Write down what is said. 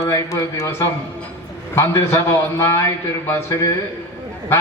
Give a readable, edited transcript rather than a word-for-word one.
50 ദിവസം മന്ത്രിസഭ ഒന്നായിട്ടൊരു ബസ്സിൽ.